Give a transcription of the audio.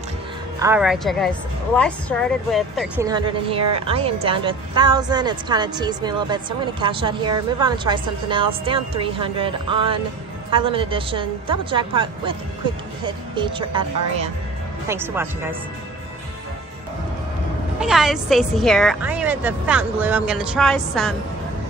All right, you guys. Well, I started with 1,300 in here. I am down to 1,000. It's kind of teased me a little bit, so I'm going to cash out here, move on and try something else. Down 300 on High Limit Edition, double jackpot with quick hit feature at Aria. Thanks for watching, guys. Hey guys, Stacy here. I am at the Fontainebleau. I'm going to try some